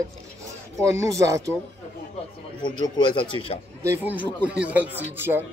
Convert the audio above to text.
Ho annusato Un fungiuncolo di salsiccia. Dei fungiuncoli di salsiccia.